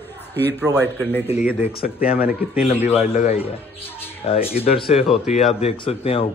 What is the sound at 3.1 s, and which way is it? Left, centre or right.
A man's voice, left.